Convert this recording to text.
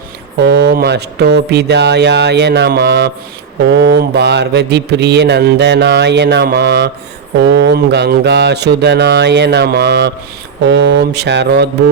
ஓம் அஷ்டோபிதாயாய நம. ஓம் பார்வதி பிரியநந்தனாய நம. ஓம் கங்காசுதனாய நம. ஓம்.